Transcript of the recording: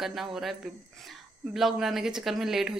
करना हो रहा है, ब्लॉग बनाने के चक्कर में लेट हो।